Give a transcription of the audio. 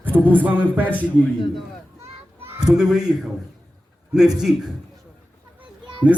Хто був з вами в перші дні війни, хто не виїхав, не втік, не